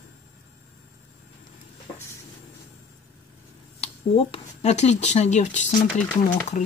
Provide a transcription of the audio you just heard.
Оп. Отлично, девочки, смотрите, мокрый.